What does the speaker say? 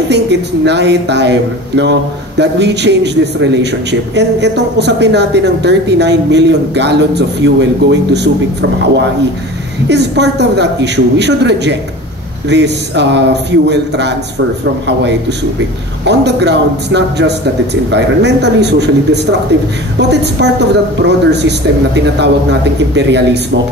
Think it's nigh time, no, that we change this relationship. And itong usapin natin ng 39 million gallons of fuel going to Subic from Hawaii is part of that issue. We should reject this fuel transfer from Hawaii to Subic on the grounds not just that it's environmentally, socially destructive, but it's part of that broader system na tinatawag nating imperialismo.